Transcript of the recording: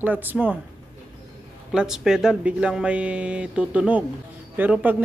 Clutch mo. Clutch pedal, biglang may tutunog. Pero pag